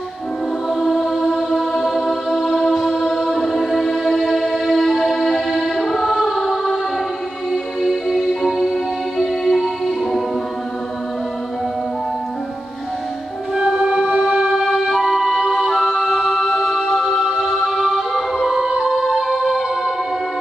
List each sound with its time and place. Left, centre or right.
0.7 s chant: centre
2.7 s music: centre
7.8 s music: centre
13.6 s music: centre
13.8 s music: right
14.6 s music: centre
17.2 s music: centre
17.5 s music: centre